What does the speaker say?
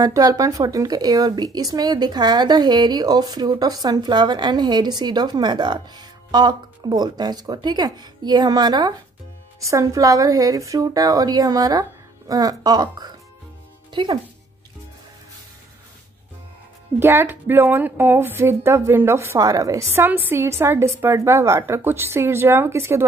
12.14 के ए और बी। इसमें ये दिखाया the hairy of fruit of sunflower and hairy seed of madar, आक बोलते हैं इसको, ठीक है। ये हमारा sunflower hairy fruit है और ये हमारा आक, ठीक है। Get blown off with the wind of far away. Some seeds are dispersed by water. कुछ सीड्स जो है वो किसके द्वारा